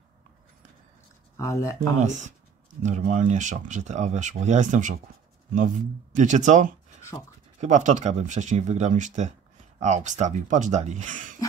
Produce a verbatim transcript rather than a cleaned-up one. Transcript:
Ale U nas normalnie szok, że te A weszło. Ja jestem w szoku. No wiecie co? Szok. Chyba w Totka bym wcześniej wygrał niż te A obstawił. Patrz dali.